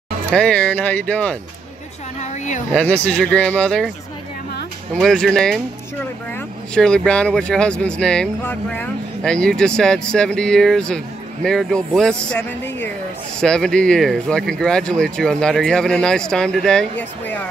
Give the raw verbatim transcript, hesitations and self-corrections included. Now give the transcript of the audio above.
Hey, Aaron, how you doing? Good, Sean. How are you? And this is your grandmother? This is my grandma. And what is your name? Shirley Brown. Shirley Brown, and what's your husband's name? Claude Brown. And you just had seventy years of marital bliss? seventy years. seventy years. Well, I congratulate you on that. Are you having a nice time today? Yes, we are.